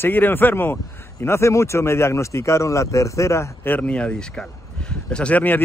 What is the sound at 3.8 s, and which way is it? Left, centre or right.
Speech, centre.